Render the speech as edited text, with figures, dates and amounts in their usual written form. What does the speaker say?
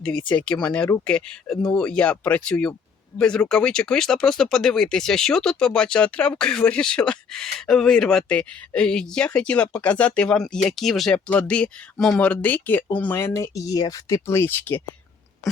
Дивіться, які в мене руки. Ну, я працюю без рукавичок. Вийшла просто подивитися, що тут побачила травку і вирішила вирвати. Я хотіла показати вам, які вже плоди момордики у мене є в тепличці.